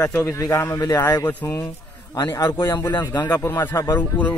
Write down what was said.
24 बिघामा मैले आएको छु। अनि अर्को एम्बुलेन्स गङ्गापुरमा छ, बरु।